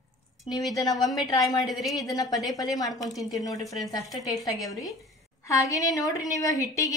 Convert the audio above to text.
ನೀವು ಇದನ್ನ ಒಮ್ಮೆ ಟ್ರೈ ಮಾಡಿದ್ರಿ ಇದನ್ನ ಪದೇ ಪದೇ ಮಾಡ್ಕೊಂಡು ತಿಂತೀರಿ ನೋಡ್ರಿ ಫ್ರೆಂಡ್ಸ್, ಅಷ್ಟೇ ಟೇಸ್ಟ್ ಆಗ್ಯಾವ್ರಿ. ಹಾಗೇನೆ ನೋಡ್ರಿ, ನೀವು ಹಿಟ್ಟಿಗೆ.